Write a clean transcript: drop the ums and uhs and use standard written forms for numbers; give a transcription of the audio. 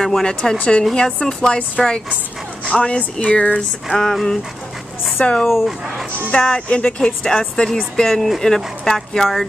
I want attention. He has some fly strikes on his ears, so that indicates to us that he's been in a backyard.